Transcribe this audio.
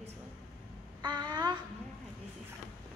This one? Ah. Yeah, this is.